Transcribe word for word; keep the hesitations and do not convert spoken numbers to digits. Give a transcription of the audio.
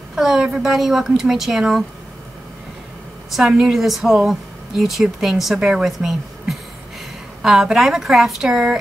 Hello everybody, welcome to my channel. So I'm new to this whole YouTube thing, so bear with me. Uh, but I'm a crafter.